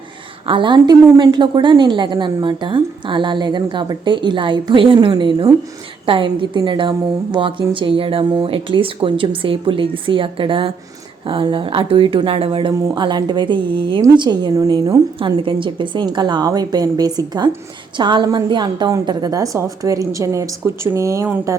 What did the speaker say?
అలాంటి మూమెంట్లో కూడా నేను లెగను అనమాట. అలా లెగను కాబట్టి ఇలా అయిపోయాను నేను. టైంకి తినడము, వాకింగ్ చేయడము, అట్లీస్ట్ కొంచెం సేపు లెగిసి అక్కడ అలా అటు ఇటు నడవడము అలాంటివి అయితే ఏమీ చెయ్యను నేను. అందుకని చెప్పేసి ఇంకా లావ్ అయిపోయాను బేసిక్గా. చాలామంది అంటూ ఉంటారు కదా, సాఫ్ట్వేర్ ఇంజనీర్స్ కూర్చునే ఉంటారు.